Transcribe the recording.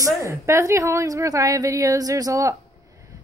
Bethany Hollingsworth, I have videos. There's a lot.